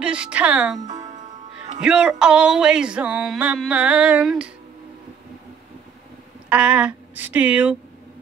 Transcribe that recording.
This time, you're always on my mind. I still.